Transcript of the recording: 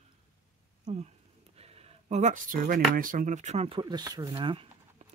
Oh. Well, that's through anyway, so I'm going to try and put this through now.